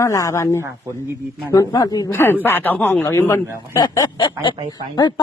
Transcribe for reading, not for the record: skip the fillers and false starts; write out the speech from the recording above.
นาะล่ะบัดนี้ ค่ะ ฝนยิบๆ มา มันนอนที่บ้าน ฟ้าก็ฮ้องแล้ว เห็นบ่ ไป ไป ไป ไป